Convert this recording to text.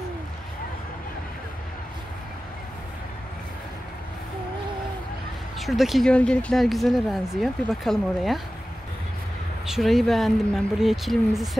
Şuradaki gölgelikler güzele benziyor. Bir bakalım oraya. Şurayı beğendim ben. Buraya kilimimizi.